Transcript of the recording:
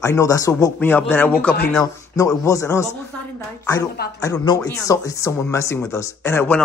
I know, that's what woke me up. Then I woke up, hey, now. No, it wasn't us. What was that in the bathroom? I don't know. It's someone messing with us. And I went